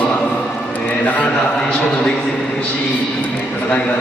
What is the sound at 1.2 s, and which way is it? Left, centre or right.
Speech, centre.